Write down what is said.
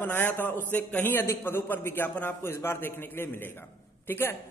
आया था उससे कहीं अधिक पदों पर विज्ञापन आपको इस बार देखने के लिए मिलेगा, ठीक है।